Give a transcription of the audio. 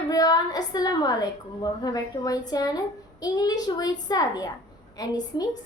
Everyone, Assalamu alaikum. Welcome back to my channel English with Sadia, and it's me,